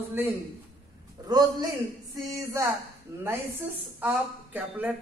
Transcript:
Rosaline, she is a nieces of Capulet.